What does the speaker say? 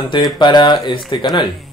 Para este canal.